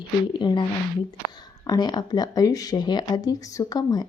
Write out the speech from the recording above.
हे येणार नाहीत आणि आपलं आयुष्य हे अधिक सुखमय.